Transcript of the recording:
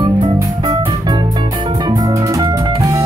(no speech)